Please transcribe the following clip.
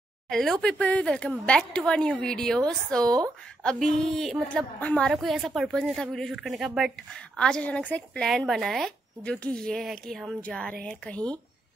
Hello people, welcome back to our new video. So अभी मतलब हमारा कोई ऐसा पर्पज़ नहीं था वीडियो शूट करने का, बट आज अचानक से एक प्लान बना है जो कि ये है कि हम जा रहे हैं कहीं।